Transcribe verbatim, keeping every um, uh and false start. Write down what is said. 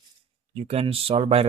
You can solve by.